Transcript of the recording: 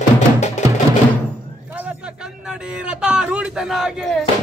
ಕಲಸ ಕನ್ನಡಿ ರಥಾರೂಢಿತನಾಗಿ.